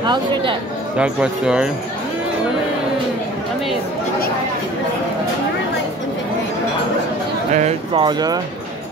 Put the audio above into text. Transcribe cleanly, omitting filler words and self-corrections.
How's your day? Dog story. Amazing. And his father.